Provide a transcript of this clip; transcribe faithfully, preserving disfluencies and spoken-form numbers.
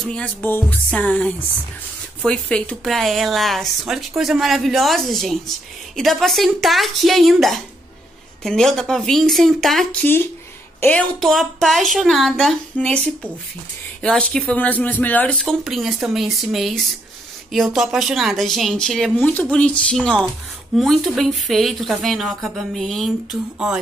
Minhas bolsas. Foi feito pra elas. Olha que coisa maravilhosa, gente. E dá pra sentar aqui ainda. Entendeu? Dá pra vir sentar aqui. Eu tô apaixonada nesse puff. Eu acho que foi uma das minhas melhores comprinhas também esse mês. E eu tô apaixonada, gente. Ele é muito bonitinho, ó. Muito bem feito, tá vendo? O acabamento, olha.